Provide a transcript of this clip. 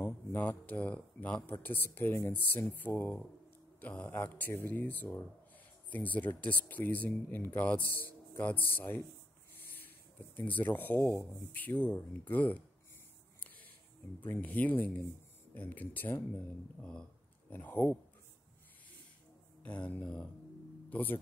Not participating in sinful activities or things that are displeasing in God's sight, but things that are whole and pure and good and bring healing and contentment and hope. And those are